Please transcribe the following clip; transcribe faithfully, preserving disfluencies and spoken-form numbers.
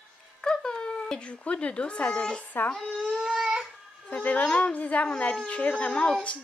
Coucou. Et du coup de dos ça donne ça. Ça fait vraiment bizarre, on est habitué vraiment aux petites.